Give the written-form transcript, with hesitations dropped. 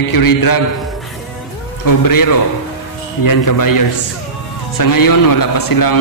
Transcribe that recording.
Mercury Drug Obrero. Yan kabayers. Sa ngayon wala pa silang